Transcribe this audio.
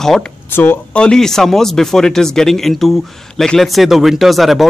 Hot. So early summers before it is getting into, like, let's say the winters are about